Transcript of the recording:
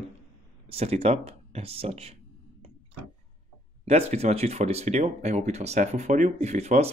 set it up as such. That's pretty much it for this video. I hope it was helpful for you. If it was,